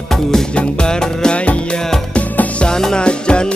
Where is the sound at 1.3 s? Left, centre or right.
Left.